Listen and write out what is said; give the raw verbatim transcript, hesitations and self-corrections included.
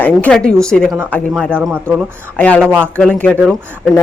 ഭയങ്കരമായിട്ട് യൂസ് ചെയ്തേക്കണം അഖിൽ മാരാർ മാത്രമേ ഉള്ളൂ. അയാളുടെ വാക്കുകളും കേട്ടുകളും. പിന്നെ.